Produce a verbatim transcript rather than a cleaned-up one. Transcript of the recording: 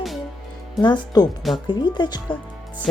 Наступна квіточка.